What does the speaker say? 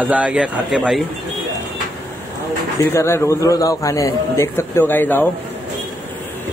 मज़ा आ गया खा के भाई, दिल कर रहा है रोज रोज आओ खाने। देख सकते हो गाइस, आओ।